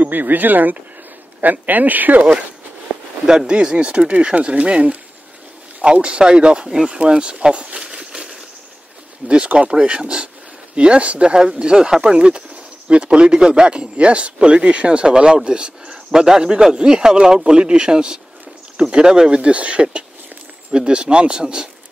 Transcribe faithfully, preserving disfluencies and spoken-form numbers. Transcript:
To be vigilant and ensure that these institutions remain outside of influence of these corporations. Yes, they have, this has happened with, with political backing. Yes, politicians have allowed this, but that's because we have allowed politicians to get away with this shit, with this nonsense.